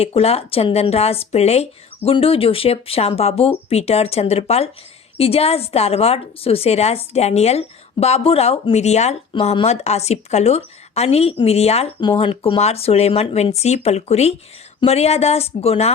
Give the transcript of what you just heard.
Kula, Chandan Raj Pillai, Gundu Joseph, Shyambabu, Peter Chandrapal, Ijaz Dharwad, Suseraj Daniel, Baburao Miriyal, Mohammed Asif Kalur, Anil Miriyal, Mohan Kumar, Suleman Vency Palkuri, Mariyadas Gona.